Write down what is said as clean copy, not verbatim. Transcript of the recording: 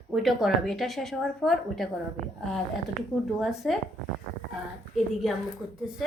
ওইটা করাবে, এটা শেষ হওয়ার পর ওইটা করাবে। আর এতটুকু ডো আছে, আর এদিকে আম্মু করতেছে।